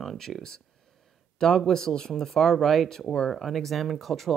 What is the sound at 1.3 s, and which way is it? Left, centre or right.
Speech, centre.